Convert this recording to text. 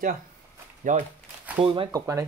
Chưa? Rồi, khui mấy cục này đi.